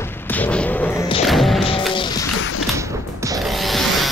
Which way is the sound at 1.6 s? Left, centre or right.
Centre.